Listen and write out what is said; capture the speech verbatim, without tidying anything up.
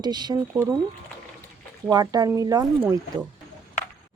করুন ওয়াটারমেলন মইতো।